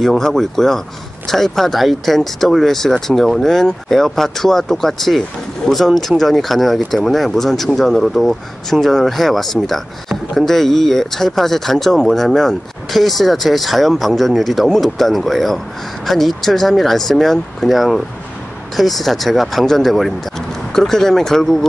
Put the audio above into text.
이용하고 있고요. 차이팟 i10 TWS 같은 경우는 에어팟 2와 똑같이 무선 충전이 가능하기 때문에 무선 충전으로도 충전을 해 왔습니다. 근데 이 차이팟의 단점은 뭐냐면 케이스 자체의 자연 방전율이 너무 높다는 거예요. 한 이틀 3일 안 쓰면 그냥 케이스 자체가 방전돼 버립니다. 그렇게 되면 결국은